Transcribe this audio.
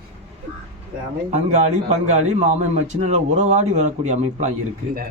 அங்காளி பங்காளி மாமன் மச்சின நல்லா உறவாடி வரக்கூடிய அமைப்புலாம் இருக்குது.